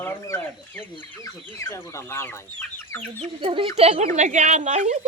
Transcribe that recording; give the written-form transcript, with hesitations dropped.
220 টাকা করে নাকি আনাই।